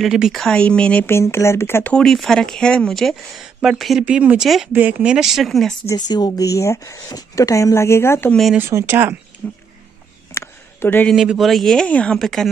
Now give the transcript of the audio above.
भी खाई मैंने, पेन किलर भी खाई, थोड़ी फ़र्क है मुझे, बट फिर भी मुझे बैक में ना श्रिंकनेस जैसी हो गई है, तो टाइम लगेगा। तो मैंने सोचा, तो डैडी ने भी बोला ये यहाँ पे करना।